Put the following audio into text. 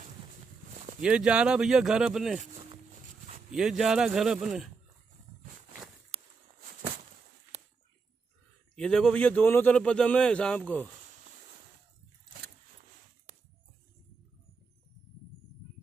ये जा रहा भैया घर अपने, ये जा रहा घर अपने। ये देखो भैया दोनों तरफ पदम है सांप को।